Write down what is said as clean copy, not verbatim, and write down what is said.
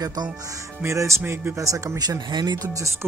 कहता हूँ, मेरा इसमें एक भी पैसा कमीशन है नहीं, तो जिसको।